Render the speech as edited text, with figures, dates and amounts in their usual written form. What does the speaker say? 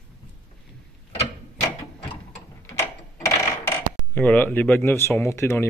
Et voilà, les bagues neuves sont remontées dans les